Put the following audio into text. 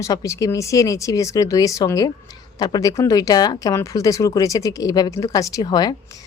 সব কিছুকে মিশিয়ে নিচ্ছি, বিশেষ করে দইয়ের সঙ্গে। তারপর দেখুন দইটা কেমন ফুলতে শুরু করেছে, ঠিক এইভাবে কিন্তু কাজটি হয়।